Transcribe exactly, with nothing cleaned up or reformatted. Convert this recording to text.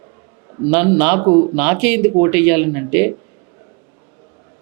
నన్ను నాకు నాకే ఎందుకు ఓటేయాలని అంటే.